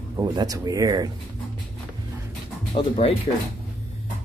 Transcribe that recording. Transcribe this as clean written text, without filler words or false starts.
Oh, that's weird. Oh, the bride curtain.